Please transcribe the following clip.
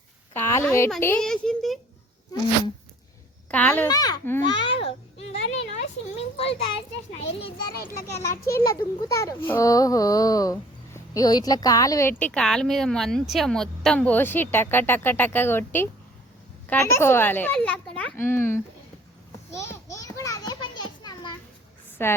కాలు పెట్టి. కాలు. కాదు, ఇంకా నేను స్విమ్మింగ్ పూల్ తయారు చేసిన. వీళ్ళిద్దరు ఇట్లా వచ్చి ఇలా దుంకుతారు. ఓహో, ఇగో ఇట్లా కాలు పెట్టి కాలు మీద మంచిగా మొత్తం పోసి టక్క టక్క టక్క కొట్టి కట్టుకోవాలి. అక్కడ. నేను కూడా అదే పని చేసిన అమ్మా. సరే.